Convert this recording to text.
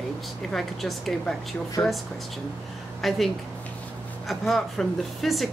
If I could just go back to your first question, I think apart from the physical